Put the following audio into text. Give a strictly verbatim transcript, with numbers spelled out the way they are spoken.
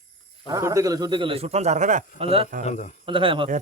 সর্দি গেল, সর্দি গেল। সুটপান জার খাবা। পাঞ্জা পাঞ্জা খাই আমার।